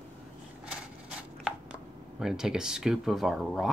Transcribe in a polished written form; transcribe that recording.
We're going to take a scoop of our rock.